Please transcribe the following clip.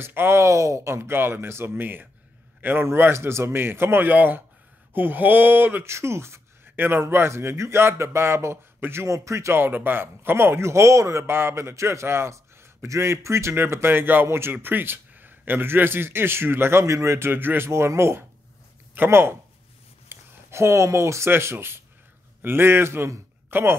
All ungodliness of men and unrighteousness of men. Come on, y'all. Who hold the truth in unrighteousness. And you got the Bible, but you won't preach all the Bible. Come on, you holding the Bible in the church house, but you ain't preaching everything God wants you to preach and address these issues like I'm getting ready to address more and more. Come on. Homosexuals, lesbian, come on.